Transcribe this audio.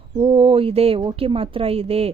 ಓ ಇದೆ, ಓಕೆ ಮಾತ್ರ ಇದೆ.